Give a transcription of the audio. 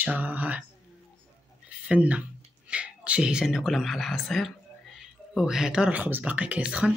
ها فنه تشهيت ناكلها مع العصير. وهذا راه الخبز باقي كيسخن.